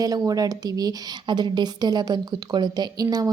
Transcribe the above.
ಎಲ್ಲ ಓಡಾಡ್ತೀವಿ, ಅದ್ರ ಡಸ್ಟೆಲ್ಲ ಬಂದು ಕೂತ್ಕೊಳ್ಳುತ್ತೆ. ಇನ್ನು.